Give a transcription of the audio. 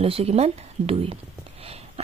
লৈছোঁ কিমান? 2।